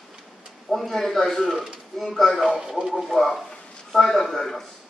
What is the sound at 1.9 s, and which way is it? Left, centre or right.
A man's voice, centre.